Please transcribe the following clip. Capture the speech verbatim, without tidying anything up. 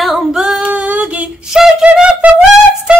Boogie, shaking up the woods.